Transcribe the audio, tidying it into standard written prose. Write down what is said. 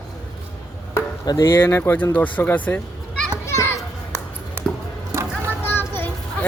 তা দেখি এখানে কয়জন দর্শক আছে।